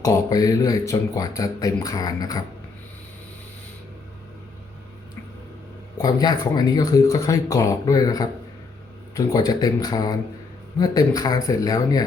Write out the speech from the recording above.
กรอกไปเรื่อยๆ จนกว่าจะเต็มคานนะครับ ความยากของอันนี้ก็คือค่อยๆกรอกด้วยนะครับ จนกว่าจะเต็มคาน เมื่อเต็มคานเสร็จแล้วเนี่ย